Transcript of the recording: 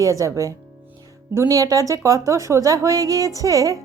যাবে। দুনিয়াটা যে কত সোজা হয়ে গিয়েছে।